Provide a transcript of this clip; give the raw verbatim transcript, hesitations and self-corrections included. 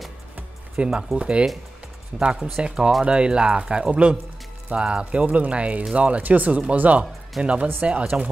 Phiên bản quốc tế. Chúng ta cũng sẽ có ở đây là cái ốp lưng. Và cái ốp lưng này do là chưa sử dụng bao giờ nên nó vẫn sẽ ở trong.